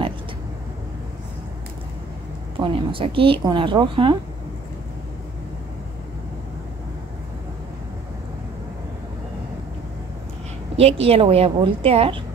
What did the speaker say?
Ladito. Ponemos aquí una roja. Y aquí ya lo voy a voltear.